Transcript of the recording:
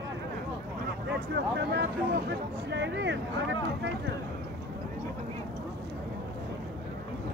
To'xtamayapti, o'qib ishlayver. Nimaga to'xtaysan?